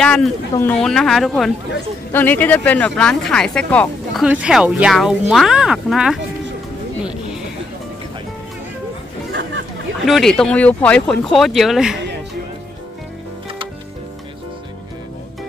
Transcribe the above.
ด้านตรงนู้นนะคะ ทุกคน ตรงนี้ก็จะเป็นแบบร้านขายไส้กรอกคือแถวยาวมากนะ นี่ ดูดิตรง viewpoint คนโคตรเยอะเลย